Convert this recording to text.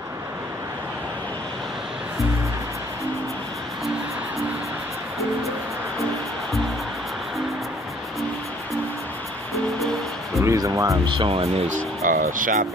The reason why I'm showing this shopping.